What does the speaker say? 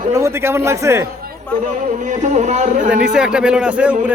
অনুভূতি কেমন লাগছে? এই যে নিচে একটা বেলুন আছে, উপরে।